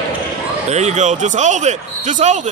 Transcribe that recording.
There you go. Just hold it. Just hold it.